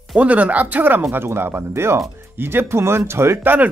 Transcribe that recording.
오늘은 압착을 한번 가지고 나와봤는데요. 이 제품은 절단을